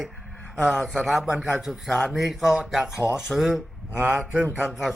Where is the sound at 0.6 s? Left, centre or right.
Right.